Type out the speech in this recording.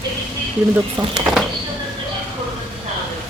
20.90.